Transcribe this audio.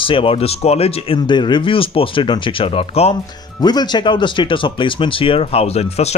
Say about this college in the reviews posted on shiksha.com. We will check out the status of placements here, how's the infrastructure.